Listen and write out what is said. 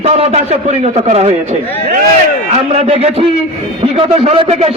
দলদাসে পরিণত করা হয়েছে। আমরা দেখেছি বিগত 16 থেকে